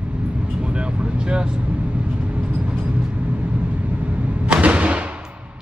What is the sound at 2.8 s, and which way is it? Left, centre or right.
Arrow, right.